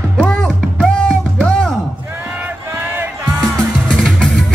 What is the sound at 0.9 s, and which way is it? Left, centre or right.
Music, centre.